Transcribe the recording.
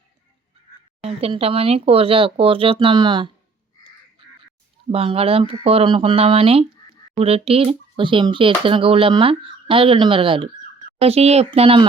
ఏం తింటామని కూర చూస్తున్నామ్మా. బంగాళదుంప కూర వండుకుందామని ఉడెట్టి ఒక చెంచా వేరుశనగ గుళ్ళమ్మ, 4 ఎండుమిరగాయలు వేసి వేపుతానమ్మా.